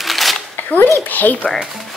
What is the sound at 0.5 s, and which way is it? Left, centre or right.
Speech, left.